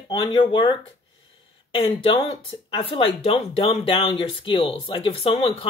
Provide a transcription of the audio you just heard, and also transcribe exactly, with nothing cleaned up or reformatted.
On your work, and don't, I feel like don't dumb down your skills. Like if someone